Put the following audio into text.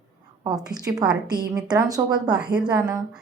ऑफिसची पार्टी, मित्रांसोबत बाहेर जाणं.